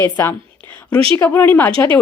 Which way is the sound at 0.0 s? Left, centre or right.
Left.